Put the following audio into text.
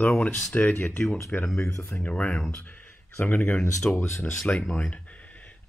Though I want it sturdy, I do want to be able to move the thing around, because I'm going to go and install this in a slate mine.